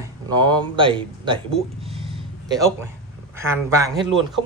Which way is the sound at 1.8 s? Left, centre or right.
Centre.